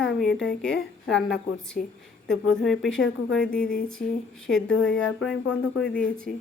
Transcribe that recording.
আমি এটাকে রান্না করছি। তো প্রথমে প্রেশার কুকারে দিয়ে দিয়েছি, সেদ্ধ হয়ে যাওয়ার পর আমি বন্ধ করে দিয়েছি।